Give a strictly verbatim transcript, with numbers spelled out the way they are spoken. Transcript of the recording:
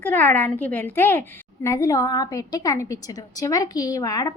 రావడానికి వెళ్తే నదిలో ఆ పెట్టె కనిపించదు. చివరికి వాడ.